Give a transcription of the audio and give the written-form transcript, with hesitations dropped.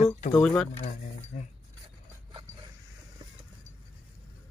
ទៅវិញបាត់។